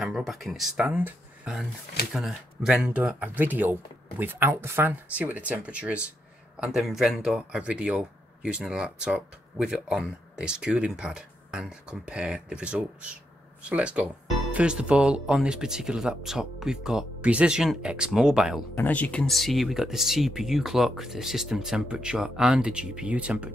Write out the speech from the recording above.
Camera back in its stand, and we're gonna render a video without the fan, see what the temperature is, and then render a video using the laptop with it on this cooling pad and compare the results. So let's go. First of all, on this particular laptop, we've got PrecisionX Mobile, and as you can see, we got the CPU clock, the system temperature and the GPU temperature.